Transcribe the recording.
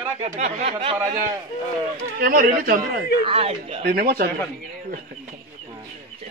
Suaranya. Kemo ini jam piro? Rene mau jam piro?